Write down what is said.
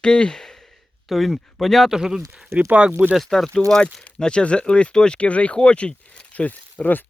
То він, понятно, що тут ріпак буде стартувати, наче листочки вже й хочуть щось.